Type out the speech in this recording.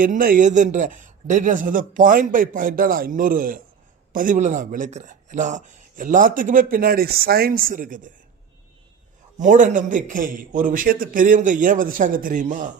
என்ன ஏதுன்ற டீட்டெயில்ஸ் வந்து point by பாயிண்ட்டாக நான் இன்னொரு பதிவில் நான் விளக்குறேன். ஏன்னா எல்லாத்துக்குமே பின்னாடி சயின்ஸ் இருக்குது. மூட நம்பிக்கை ஒரு விஷயத்தை பெரியவங்க ஏன் விதைச்சாங்க தெரியுமா?